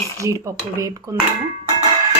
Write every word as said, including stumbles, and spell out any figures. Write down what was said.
జీడిపప్పు వేపుకుందాము.